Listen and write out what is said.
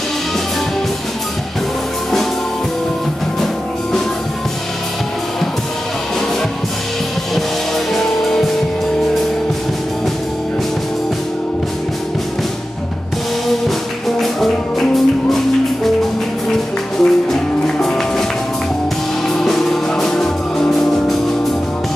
(no speech)